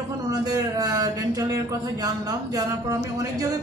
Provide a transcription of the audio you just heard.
যখন ওনাদের ডেন্টালের কথা জানলাম, জানার পর আমি অনেক জায়গায়।